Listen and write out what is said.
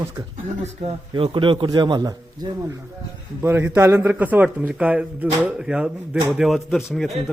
नमस्कार. नमस्कार. येळकोट येळकोट जय मल्हार. जय मल्हार. बरं, इथं आल्यानंतर कसं वाटतं, म्हणजे काय ह्या देवाचं दर्शन घेतल्यानंतर?